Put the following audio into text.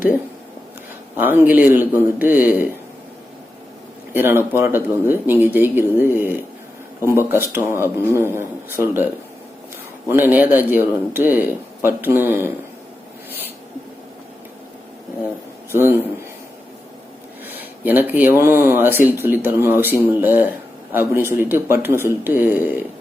ஆங்கிலேயர்களுக்கு வந்துட்டு எதிரான போராட்டத்தில் வந்து நீங்கள் ஜெயிக்கிறது ரொம்ப கஷ்டம் அப்படின்னு சொல்கிறாரு. உடனே நேதாஜி அவர் வந்துட்டு பட்டுன்னு எனக்கு எவனும் அரசியல் சொல்லித் தரணும் அவசியம் இல்லை அப்படின்னு சொல்லிட்டு பட்டுன்னு சொல்லிட்டு.